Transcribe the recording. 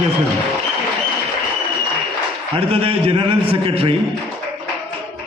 അടുത്തത് general secretary.